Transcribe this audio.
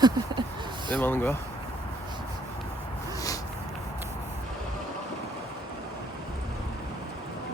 왜 많은 거야?